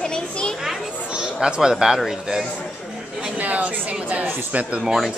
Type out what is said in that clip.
Can I see? That's why the battery's dead. I know, same with us. She spent the morning.